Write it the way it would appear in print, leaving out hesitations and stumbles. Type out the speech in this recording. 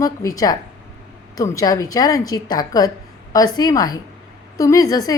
विचार. तुमच्या विचारांची ताकद असीम आहे. तुम्ही जसे